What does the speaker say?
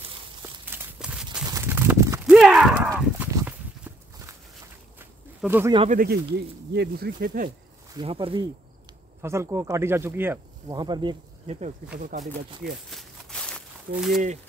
तो दोस्तों यहाँ पे देखिए ये दूसरी खेत है, यहाँ पर भी फसल को काटी जा चुकी है। वहाँ पर भी एक खेत है, उसकी फसल काटी जा चुकी है। तो ये।